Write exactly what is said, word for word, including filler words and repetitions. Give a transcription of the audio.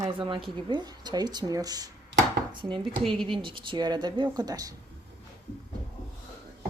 Her zamanki gibi çay içmiyor. Sinem bir köye gidince içiyor arada bir, o kadar.